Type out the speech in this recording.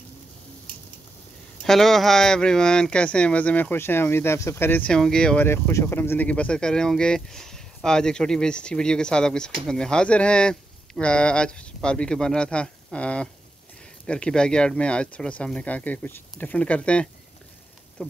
Hello hi everyone, कैसे हैं? मज़े में खुश हैं? उम्मीद है आप सब खैरियत से होंगे और एक खुश खुर्रम ज़िंदगी बसर कर रहे होंगे। आज एक छोटी सी वीडियो के साथ आपकी खिदमत में हाज़िर हैं। आज बारबेक्यू बन रहा था घर की बैकयार्ड में। आज थोड़ा सा हमने कहा कि कुछ डिफरेंट करते हैं, तो।